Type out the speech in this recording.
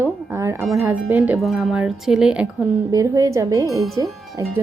আর আমার হাজবেন্ড এবং আমার ছেলে এখন বের হয়ে যাবে। এই যে একজন।